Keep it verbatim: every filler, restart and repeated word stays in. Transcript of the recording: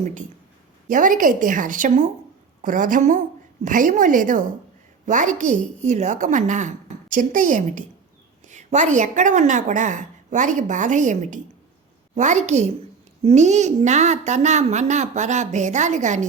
ఏమిటి? ఎవరికైతే హర్షము, క్రోధము, భయము లేదో వారికి ఈ లోకమన్నా చింత ఏమిటి? వారు ఎక్కడ ఉన్నా కూడా వారికి బాధ ఏమిటి? వారికి నీ, నా, తన, మన, పర భేదాలు కానీ.